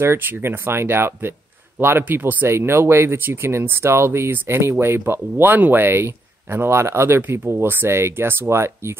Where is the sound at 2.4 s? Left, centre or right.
Right.